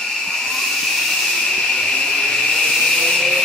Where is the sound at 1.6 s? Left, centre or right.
Centre.